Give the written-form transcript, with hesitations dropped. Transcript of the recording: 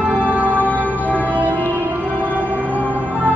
(no speech)